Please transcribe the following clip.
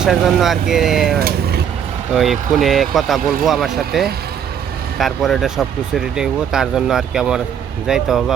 জন্য আর কি ওই ফোনে কথা বলবো আমার সাথে, তারপরে এটা সব কিছু রেডি হবো, তার জন্য আর কি আমার যাইতে হবে।